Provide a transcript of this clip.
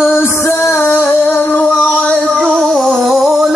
الإنسان عجولا.